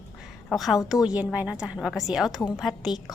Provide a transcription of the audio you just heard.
เอาเข้าตู้เย็นไว้เนาะจ้ะ แล้วก็สิเอาถุงพลาสติก